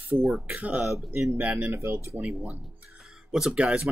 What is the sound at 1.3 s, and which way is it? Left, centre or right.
Speech, right.